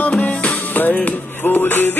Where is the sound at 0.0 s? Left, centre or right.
Left.